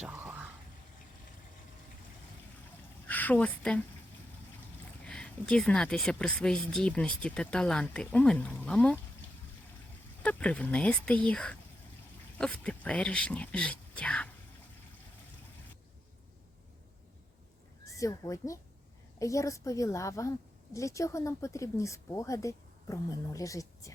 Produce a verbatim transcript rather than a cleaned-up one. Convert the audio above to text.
Шосте. Дізнатися про свої здібності та таланти у минулому та привнести їх в теперішнє життя. Сьогодні я розповіла вам, для чого нам потрібні спогади про минуле життя.